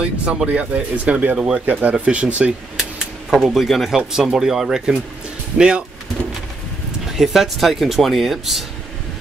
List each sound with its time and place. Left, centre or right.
0.0 s speech: right
1.3 s speech: centre
1.7 s speech: right
2.8 s a sound: centre
4.1 s speech: centre
7.1 s speech: centre